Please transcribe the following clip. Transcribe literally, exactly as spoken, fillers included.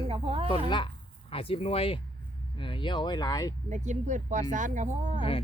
ก็พอ ต้นละห้าสิบหน่วยเอออย่าเอาไว้หลาย ได้กินพืชปลอดสารก็พอ เออ